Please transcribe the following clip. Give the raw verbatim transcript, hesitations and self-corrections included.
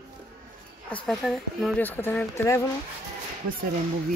Aspetta, che non riesco a tenere il telefono. Questo è Rainbow.